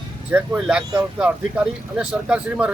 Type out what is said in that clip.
જે કોઈ લાગતા વળગતા અધિકારી અને સરકારશ્રીમાં.